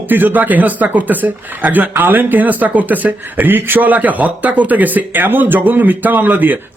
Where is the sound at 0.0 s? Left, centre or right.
Right.